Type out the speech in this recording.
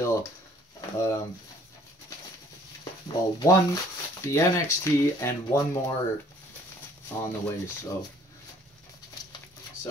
Well, one, the NXT, and one more on the way. So.